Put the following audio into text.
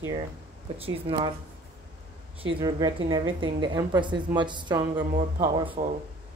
Here, but she's not. She's regretting everything. The Empress is much stronger, more powerful.